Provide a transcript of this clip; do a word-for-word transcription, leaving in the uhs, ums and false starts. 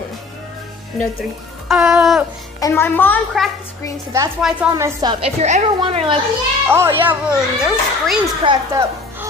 Note three. Uh, and my mom cracked the screen, so that's why it's all messed up. If you're ever wondering, like, oh yeah, well, their screen's cracked up.